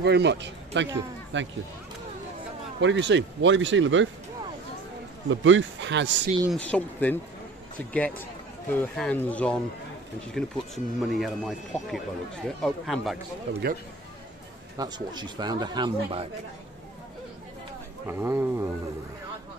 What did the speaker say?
Very much. Thank you. Thank you. What have you seen? What have you seen, LaBouffe? LaBouffe has seen something to get her hands on, and she's going to put some money out of my pocket by the looks of it. Oh, handbags. There we go. That's what she's found, a handbag. Ah.